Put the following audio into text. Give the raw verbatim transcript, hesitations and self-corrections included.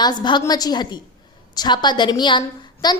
નાસભાગ મચી હતી. છાપા દરમિયાન તંત્ર